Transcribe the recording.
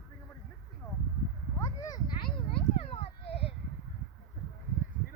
Model, nein, Model.